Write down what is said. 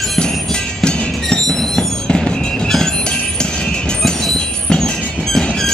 (no speech)